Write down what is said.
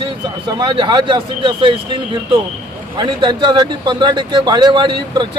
समाज हा जास्तीत जास्त एसटीने फिरतो आणि त्यांच्यासाठी 15% भाडेवाढ ही प्रचंड.